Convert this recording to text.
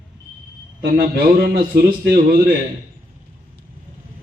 ತನ್ನ ಬೆವರನ್ನು ಸುರಿಸದೆ ಹೋದರೆ.